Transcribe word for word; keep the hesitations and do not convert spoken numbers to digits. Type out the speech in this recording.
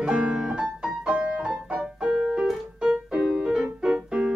(no speech)